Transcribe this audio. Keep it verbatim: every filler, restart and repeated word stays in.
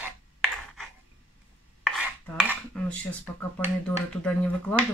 Так, ну сейчас пока помидоры туда не выкладываю.